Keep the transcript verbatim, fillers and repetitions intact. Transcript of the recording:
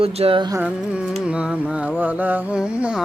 জাহান্নামা ওয়া লাহুম।